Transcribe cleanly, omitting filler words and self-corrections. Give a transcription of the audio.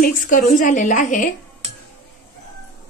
Mix करून झालेला आहे.